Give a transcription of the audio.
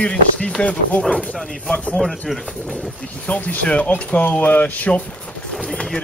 Initiatieven, bijvoorbeeld, we staan hier vlak voor natuurlijk, die gigantische Oxbow shop die hier